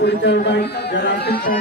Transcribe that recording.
পরিচালনায় যারা আছেন।